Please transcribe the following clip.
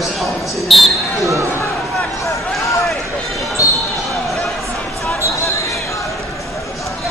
Called to mat 4.